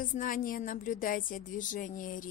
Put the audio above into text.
Знание, наблюдайте движение.